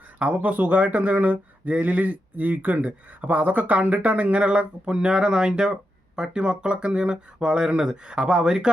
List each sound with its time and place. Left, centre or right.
0.2 s speech: right